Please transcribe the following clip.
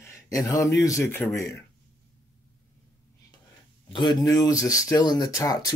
in her music career. Good News is still in the top